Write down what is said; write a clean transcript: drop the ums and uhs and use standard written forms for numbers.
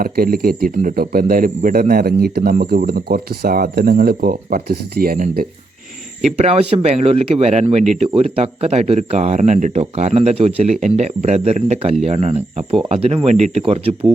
മാർക്കറ്റിലേക്ക് എത്തിയിട്ടുണ്ട് കേട്ടോ. അപ്പോൾ എന്തായാലും ഇവിടെ നിന്ന് ഇറങ്ങിയിട്ട് നമുക്ക് ഇവിടുന്ന് കുറച്ച് സാധനങ്ങൾ ഇപ്പോൾ പർച്ചേസ് ചെയ്യാനുണ്ട്. ഇപ്രാവശ്യം ബാംഗ്ലൂരിലേക്ക് വരാൻ വേണ്ടിയിട്ട് ഒരു തക്കതായിട്ടൊരു കാരണമുണ്ട് കേട്ടോ. കാരണം എന്താ ചോദിച്ചാൽ എന്റെ ബ്രദറിന്റെ കല്യാണമാണ്. അപ്പോൾ അതിനും വേണ്ടിയിട്ട് കുറച്ച്.